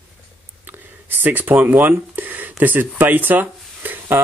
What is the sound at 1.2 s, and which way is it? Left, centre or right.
Speech, right.